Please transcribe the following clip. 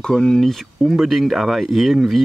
Können nicht unbedingt, aber irgendwie